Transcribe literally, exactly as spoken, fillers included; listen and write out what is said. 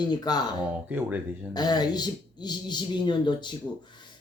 니까 어, 꽤 오래 되셨네. 예, 이십, 이십, 이십이 년도 치고.